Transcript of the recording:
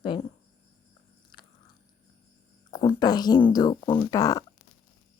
কোনটা হিন্দু, কোনটা।